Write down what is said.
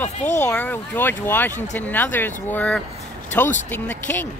Before, George Washington and others were toasting the king.